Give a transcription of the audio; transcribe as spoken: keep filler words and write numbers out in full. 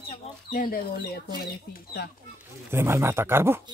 Le han de doler, pobrecita. ¿Se mal mata, Carbo?